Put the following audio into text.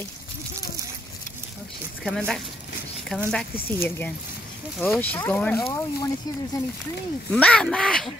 Oh, she's coming back. She's coming back to see you again. Oh, she's going. Oh, you want to see if there's any trees? Mama!